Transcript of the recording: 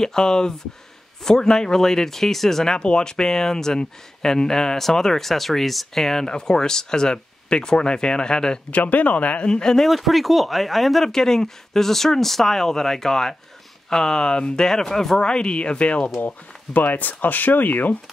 Of Fortnite related cases and Apple Watch bands and some other accessories. And of course, as a big Fortnite fan, I had to jump in on that, and they look pretty cool. I ended up getting, there's a certain style that I got. They had a variety available, but I'll show you.